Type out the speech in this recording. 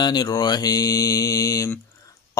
الرحيم.